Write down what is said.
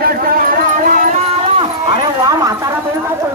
आला, आला, आला, आला. अरे वा, म्हातारा बैल काय.